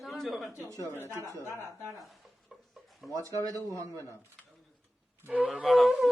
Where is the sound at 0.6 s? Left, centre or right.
Right.